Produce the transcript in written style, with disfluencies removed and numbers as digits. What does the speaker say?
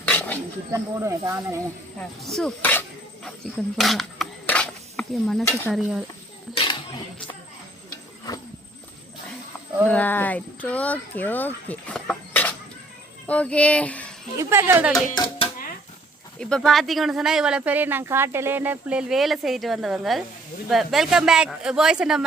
Chicken போடுவேன் சாதனை. சூ சிக்கன் போடுறோம். ஓகே, மனசு கறியால். Right, okay okay okay. இப்போ சொல்கிறேன், இப்போ பார்த்தீங்கன்னு சொன்னால் இவ்வளோ பெரிய நான் காட்டில் என்ன பிள்ளைகள் வேலை செய்துட்டு வந்தவங்க. இப்போ welcome back boys and.